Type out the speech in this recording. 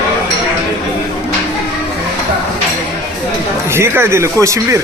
हे काय दिलं? कोशिंबीर.